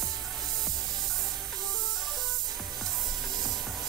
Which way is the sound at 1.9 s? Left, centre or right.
Centre.